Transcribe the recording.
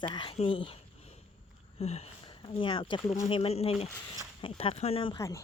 จ้ะนี่ เอาหญ้าออกจากหลุมให้มันให้เนี่ยให้ผักเฮานำค่ะนี่